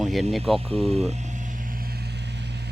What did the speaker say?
เห็นนี่ก็คือ